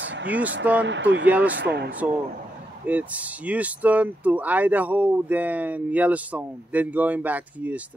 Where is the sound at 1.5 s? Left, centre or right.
Right.